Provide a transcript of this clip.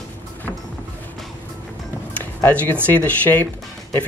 As you can see, the shape, if